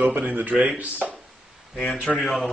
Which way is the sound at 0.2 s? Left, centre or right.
Right.